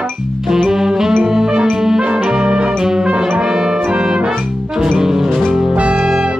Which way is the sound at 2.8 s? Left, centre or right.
Centre.